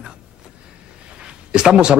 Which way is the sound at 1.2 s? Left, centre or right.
Right.